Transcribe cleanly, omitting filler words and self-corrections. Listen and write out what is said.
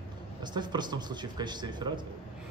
Оставь в простом случае в качестве реферата.